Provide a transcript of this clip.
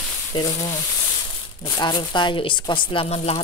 Pero nag-aral tayo, squash laman lahat.